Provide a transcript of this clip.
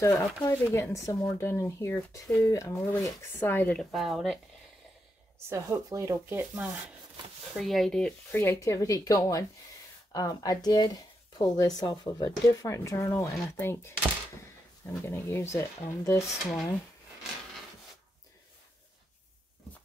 So I'll probably be getting some more done in here too. I'm really excited about it. So hopefully it'll get my creativity going. I did pull this off of a different journal, and I think I'm going to use it on this one.